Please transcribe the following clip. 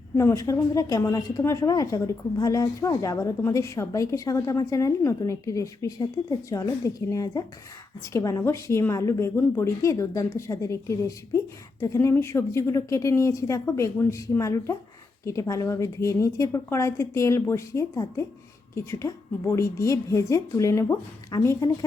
নমস্কার বন্ধুরা, কেমন আছো তোমরা সবাই? আশা করি খুব ভালো আছো। আজ আবারও তোমাদের সবাইকে স্বাগত আমার চ্যানেলে নতুন একটি রেসিপির সাথে। তো চলো দেখে নেওয়া যাক, আজকে বানাবো শিম আলু বেগুন বড়ি দিয়ে দুর্দান্ত স্বাদের একটি রেসিপি। তো এখানে আমি সবজিগুলো কেটে নিয়েছি। দেখো বেগুন শিম আলুটা কেটে ভালোভাবে ধুয়ে নিয়েছি। এরপর কড়াইতে তেল বসিয়ে তাতে কিছুটা বড়ি দিয়ে ভেজে তুলে নেব। আমি এখানে